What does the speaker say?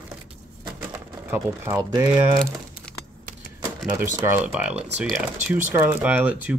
A couple Paldea. Another Scarlet Violet. So yeah, 2 Scarlet Violet, 2